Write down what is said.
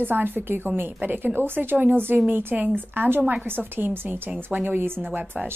Designed for Google Meet, but it can also join your Zoom meetings and your Microsoft Teams meetings when you're using the web version.